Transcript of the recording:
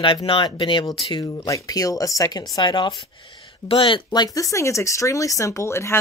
I've not been able to like peel a second side off. But like this thing is extremely simple. It has